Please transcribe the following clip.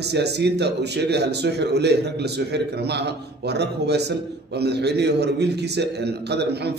Siyaasiyiinta uu sheegay hala soo xir oo leeyahay, rag la soo xiri kara ma aha, waa rag hubeysan. Waa madaxweynihii hore wiilkiisa Qadar Maxamed.